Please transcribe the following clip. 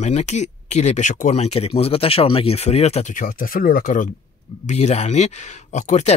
Megy neki, kilépés a kormánykerék mozgatásával, megint fölír, tehát hogyha te fölül akarod bírálni, akkor te